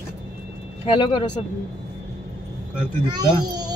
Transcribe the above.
Hello करो सब। कर ते दित्ता।